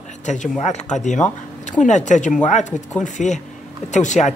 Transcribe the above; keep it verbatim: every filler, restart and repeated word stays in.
التجمعات القادمة تكون التجمعات وتكون فيه توسعة.